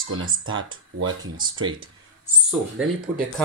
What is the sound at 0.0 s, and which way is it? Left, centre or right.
Speech, right.